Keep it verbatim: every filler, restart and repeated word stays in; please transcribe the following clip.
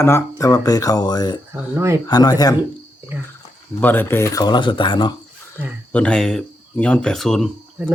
เนาะแต่ว่าไปเขาไอ้ เขาน้อย ฮานอยแทน จ้ะ บ่ได้ไปเขาลาวสตาร์เนาะ จ้ะ เพิ่นให้ย้อนแปดศูนย์